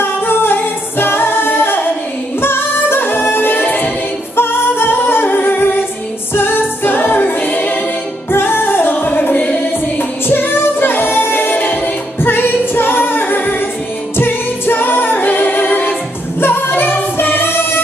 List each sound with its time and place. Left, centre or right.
0.0 s a capella: left
2.4 s music: left
4.4 s music: left
8.3 s music: left
9.7 s music: left
16.3 s singing: left